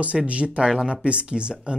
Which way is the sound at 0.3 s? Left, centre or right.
Right.